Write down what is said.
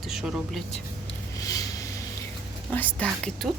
Що роблять. Ось так. І тут.